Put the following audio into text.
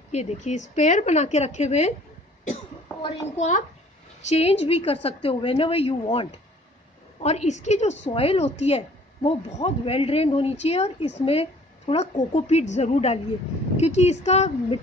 ये देखिए स्पेयर बना के रखे हुए हैं और इनको आप चेंज भी कर सकते हो when ever you want. और इसकी जो सॉइल होती है वो बहुत वेल ड्रेन्ड होनी चाहिए और इसमें थोड़ा कोकोपीट ज़रूर डालिए, क्योंकि इसका।